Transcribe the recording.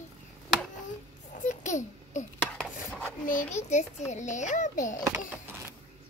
Maybe just a little bit.